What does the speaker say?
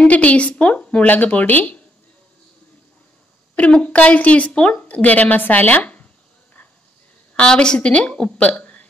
2 teaspoon മുളക് പൊടി, ഒരു 3/4 ടീസ്പൂൺ ഗരം മസാല, ആവശ്യത്തിന് ഉപ്പ്.